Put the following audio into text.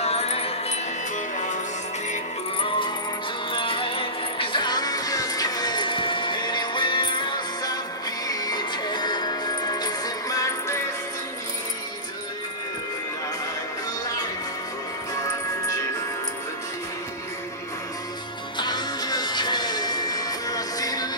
But I'll sleep alone tonight. 'Cause I'm just Ken. Anywhere else I'd be a 10. Is it my destiny to live a life of blind fragility? I'm just Ken. Where I see.